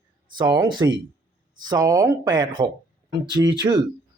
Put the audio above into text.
24286 บัญชีชื่อ